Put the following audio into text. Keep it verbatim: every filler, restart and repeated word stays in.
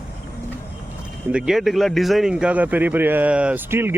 இந்த கேட்டுக்கெல்லாம் டிசைனிங்காக பெரிய பெரிய ஸ்டீல்.